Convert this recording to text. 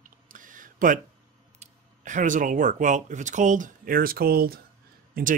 But how does it all work? Well, if it's cold, air is cold, intake